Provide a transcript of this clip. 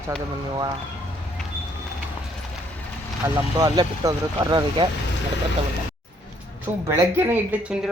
ಅದು ಬನ್ನಿ ಹೋಗೋಣ. ಅಲ್ಲಿ ನಮ್ಮದು ಅಲ್ಲೇ ಬಿಟ್ಟೋದ್ರು ಕಾರ್ನರಿಗೆ, ನಡ್ಕೊತ ಬಂದೆ. ಸೊ ಬೆಳಗ್ಗೆನೇ ಇಡ್ಲಿ ತಿಂದಿರೋ.